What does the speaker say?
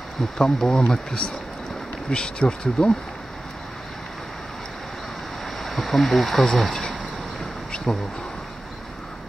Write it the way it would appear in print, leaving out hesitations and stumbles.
Но там было написано 34-й дом. А там был указатель, что.